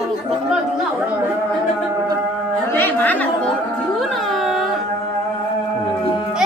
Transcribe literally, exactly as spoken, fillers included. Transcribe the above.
Eh, mana tuh? Guna.